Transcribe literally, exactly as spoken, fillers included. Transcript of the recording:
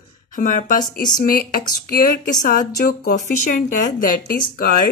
हमारे पास इसमें x square के साथ जो कोफिशिएंट है, that is called.